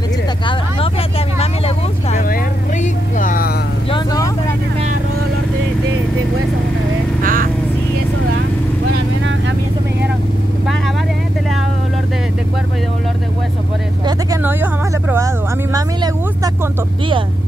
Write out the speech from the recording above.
Lechita cabra. No, fíjate, a mi mami le gusta. Pero es rica. Yo no. Pero a mí me agarró dolor de hueso una vez. Ah. Sí, eso da. Bueno, a mí eso me dijeron. A varias gente le ha dado dolor de cuerpo y de dolor de hueso por eso. Fíjate que no, yo jamás le he probado. A mi mami le gusta con tortilla.